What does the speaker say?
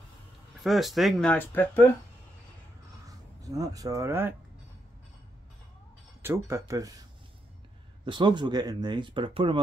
First thing, nice pepper. So that's alright. Two peppers. The slugs were getting these, but I put them